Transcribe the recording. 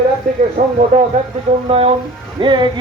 একদিকে সংগঠক, একদিকে উন্নয়ন নিয়ে।